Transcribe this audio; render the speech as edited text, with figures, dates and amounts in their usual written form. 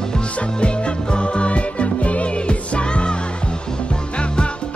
Sa tuwing ako ay nag-iisa.